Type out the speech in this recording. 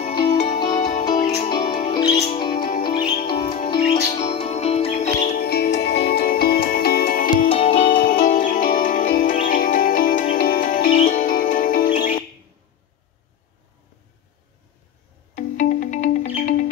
(no speech)